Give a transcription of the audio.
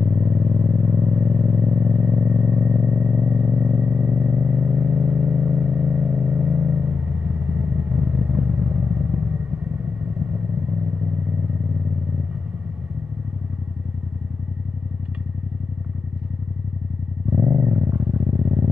(no speech)